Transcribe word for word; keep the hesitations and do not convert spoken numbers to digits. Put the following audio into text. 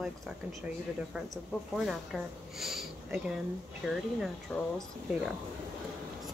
Like so I can show you the difference of before and after. Again, Purity Naturals. Here you go.